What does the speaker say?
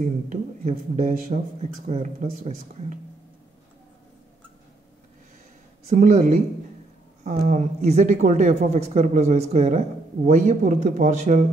Into f dash of x square plus y square. Similarly, z equal to f of x square plus y square y பொறுத்து partial.